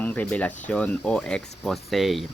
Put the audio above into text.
Revelasyon o expose.